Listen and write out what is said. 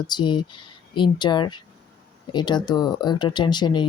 হচ্ছে ইন্টার, এটা তো একটা টেনশনেরই।